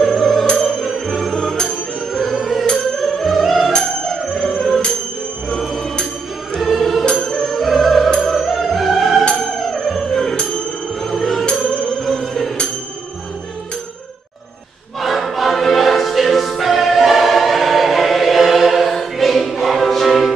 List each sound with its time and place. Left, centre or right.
0.2 s opera: centre
0.6 s music: centre
1.3 s music: centre
6.6 s music: centre
7.2 s music: centre
8.3 s opera: centre
9.6 s music: centre
15.0 s music: centre